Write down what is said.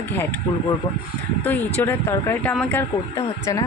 ঘ্যাটকুল করব। তো ইঁচড়ের তরকারিটা আমাকে আর করতে হচ্ছে না।